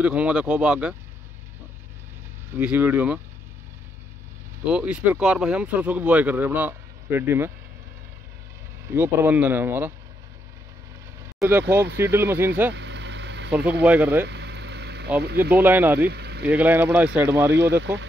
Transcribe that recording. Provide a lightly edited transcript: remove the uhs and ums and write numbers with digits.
दिखाऊंगा, देखो अब आगे इसी वीडियो में। तो इस प्रकार भाई हम सरसों की बुआई कर रहे हैं अपना पेडी में, यो प्रबंधन है हमारा। तो देखो अब seed drill machine से सरसों की बुआई कर रहे हैं। अब ये दो लाइन आ रही, एक लाइन अपना इस साइड में आ रही है, वो देखो।